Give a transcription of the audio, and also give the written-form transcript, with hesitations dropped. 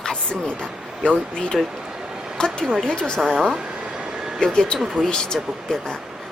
같습니다. 여기 위를 커팅을 해줘서요. 여기에 좀 보이시죠, 목대가.